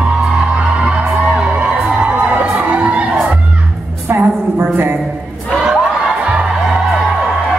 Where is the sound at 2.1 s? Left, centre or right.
Right.